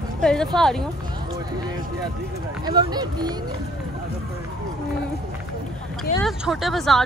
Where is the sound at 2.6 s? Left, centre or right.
Centre.